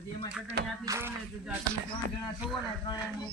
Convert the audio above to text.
એમાં ચટણી આપી દો ને, તો તમે ત્રણ જણા છો ને, ત્રણ.